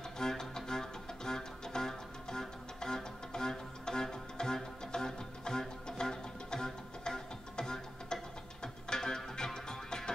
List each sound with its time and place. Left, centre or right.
0.2 s music: centre